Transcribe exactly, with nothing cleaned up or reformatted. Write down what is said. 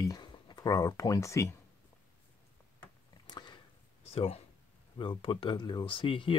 For our point C. So we'll put a little C here.